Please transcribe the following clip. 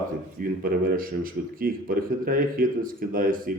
Він перевершує швидких, перехитряє хитрість, кидає сіль.